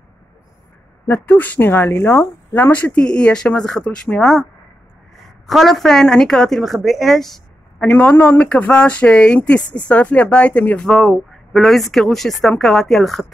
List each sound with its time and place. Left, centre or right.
1.0 s a woman's voice: left; by 7.4 s centre
7.8 s speech: left
10.9 s a woman's voice: centre